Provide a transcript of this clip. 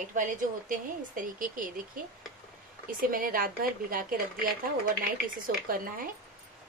वाले जो होते हैं इस तरीके के, ये देखिए, इसे मैंने रात भर भिगा के रख दिया था। ओवरनाइट इसे सोक करना है।